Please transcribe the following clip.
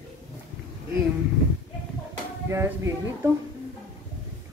Y ya es viejito.